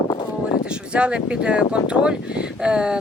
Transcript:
Говорити, що взяли під контроль.